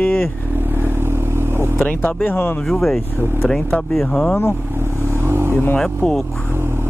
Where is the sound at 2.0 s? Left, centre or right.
Left.